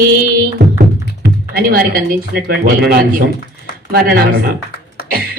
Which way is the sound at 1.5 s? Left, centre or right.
Right.